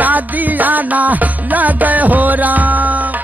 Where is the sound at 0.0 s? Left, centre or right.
Right.